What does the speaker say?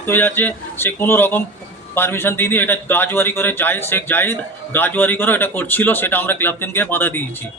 হয়ে যাচ্ছে, সে কোনো রকম পারমিশন দিইনি। এটা গাজওয়ারি করে জাহিদ, শেখ জাহিদ গাজওয়ারি করে এটা করছিল, সেটা আমরা ক্লাব 3কে বাধা দিয়েছি।